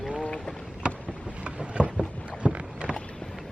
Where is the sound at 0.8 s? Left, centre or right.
Right.